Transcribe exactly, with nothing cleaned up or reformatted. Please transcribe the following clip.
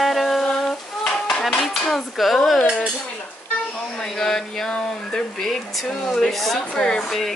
That meat smells good. Oh my god, yum. They're big too. They're super big.